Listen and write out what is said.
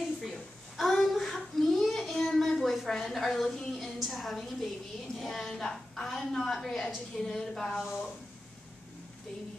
Do for you? Me and my boyfriend are looking into having a baby, and I'm not very educated about baby.